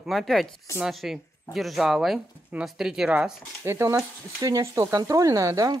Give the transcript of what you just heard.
Мы опять с нашей державой. У нас третий раз. Это у нас сегодня что, контрольная, да?